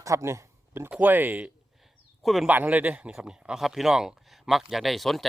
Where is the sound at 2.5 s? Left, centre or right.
Right.